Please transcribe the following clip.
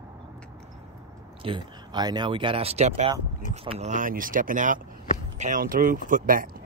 Good. All right, now we got our step out. From the line, you're stepping out, pound through, foot back.